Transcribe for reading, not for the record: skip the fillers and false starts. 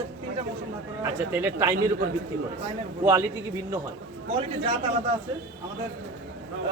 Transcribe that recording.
তিনটা মৌসুম ভাগ করা। আচ্ছা, তাহলে টাইমের উপর ভিত্তি করে কোয়ালিটি কি ভিন্ন হয়? কোয়ালিটি জাত আলাদা আছে আমাদের।